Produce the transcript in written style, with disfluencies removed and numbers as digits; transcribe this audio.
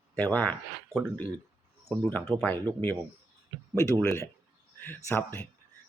แต่ว่าคนอื่นๆ คนดูหนังทั่วไปลูกเมียผม ไม่ดูเลยแหละ ซับเนี่ย